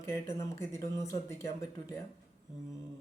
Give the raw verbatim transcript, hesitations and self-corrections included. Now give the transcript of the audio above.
ആയിട്ട് നമുക്ക് ഇതിലൊന്നും ശ്രദ്ധിക്കാൻ പറ്റില്ല.